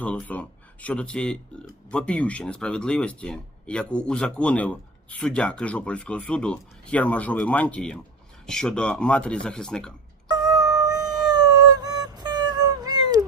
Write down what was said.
Голосу щодо цієї вопіющої несправедливості, яку узаконив суддя Крижопольського суду хер моржовій мантії щодо матері захисника.